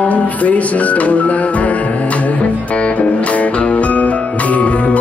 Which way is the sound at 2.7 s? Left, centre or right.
Left.